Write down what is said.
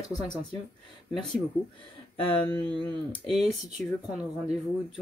4 ou 5 centimes. Merci beaucoup. Et si tu veux prendre rendez-vous.